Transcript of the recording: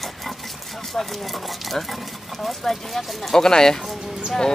Awas bajunya kena. Hah? Awas bajunya kena. Oh, kena ya? Bumbunya.